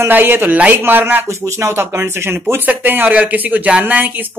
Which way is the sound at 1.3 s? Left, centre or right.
Right.